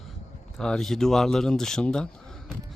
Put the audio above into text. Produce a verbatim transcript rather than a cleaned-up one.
Tarihi duvarların dışından.